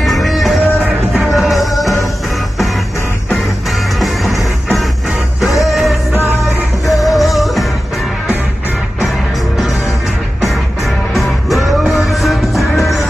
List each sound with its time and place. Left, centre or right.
0.0 s music: centre
5.4 s music: centre
7.0 s music: centre
11.1 s music: centre